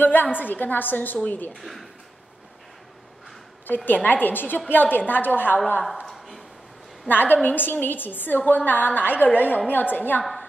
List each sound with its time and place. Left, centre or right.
0.0 s a woman's voice: left
1.6 s speech: centre
3.6 s a woman's voice: left
6.1 s a sound: centre
7.1 s a woman's voice: left